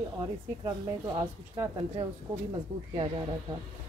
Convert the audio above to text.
और इसी क्रम में जो आसूचना तंत्र है उसको भी मजबूत किया जा रहा था।